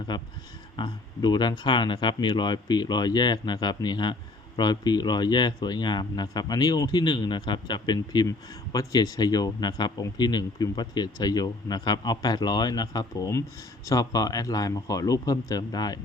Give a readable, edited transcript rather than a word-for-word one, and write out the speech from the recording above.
นะครับ ดูด้านข้างนะครับ มีรอยปีรอยแยกนะครับนี่ฮะรอยปีรอยแยกสวยงามนะครับ อันนี้องค์ที่1นะครับจะเป็นพิมพ์วัดเกศชโยนะครับ องค์ที่ 1 พิมพ์วัดเกศชโยนะครับ เอา 800 นะครับผมชอบก็แอดไลน์มาขอรูปเพิ่มเติมได้